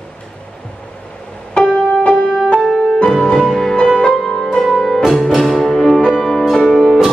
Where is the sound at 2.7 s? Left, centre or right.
Centre.